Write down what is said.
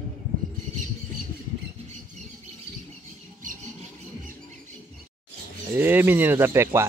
Ei, menina da pecuária.